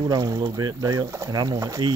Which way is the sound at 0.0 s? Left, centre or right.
Centre.